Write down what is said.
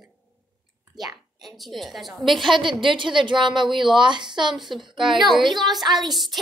Yeah, and see what you guys all. Because due to the drama, we lost some subscribers. No, we lost at least